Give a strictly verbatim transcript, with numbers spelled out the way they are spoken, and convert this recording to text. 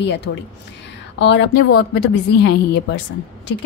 है थोड़ी, और अपने वर्क में तो बिजी हैं ही ये पर्सन, ठीक है।